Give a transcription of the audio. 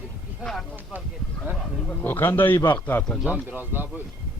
Gökhan da iyi baktı atacağım. Biraz daha bu.